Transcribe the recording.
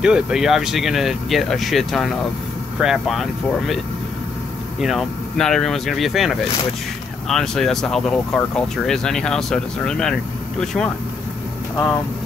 Do it, but you're obviously going to get a shit ton of crap on for it. You know, not everyone's going to be a fan of it, which honestly, that's how the whole car culture is anyhow, so it doesn't really matter. Do what you want.